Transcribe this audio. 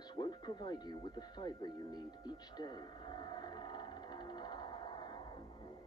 Won't provide you with the fiber you need each day.